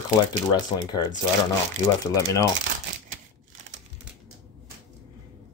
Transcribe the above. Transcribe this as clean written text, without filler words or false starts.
Collected wrestling cards, so I don't know. You'll have to let me know.